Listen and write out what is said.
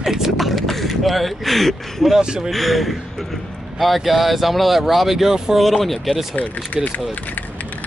All right, what else should we do? All right, guys, I'm gonna let Robbie go for a little and yeah, get his hood. We should get his hood.